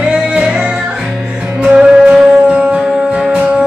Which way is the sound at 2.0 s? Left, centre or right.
Centre.